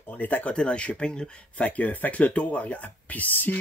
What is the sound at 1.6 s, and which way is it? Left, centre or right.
Speech, left.